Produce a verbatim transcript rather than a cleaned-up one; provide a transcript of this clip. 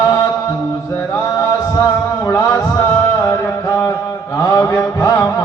तू जरासा मुळासारखा का व्यथा.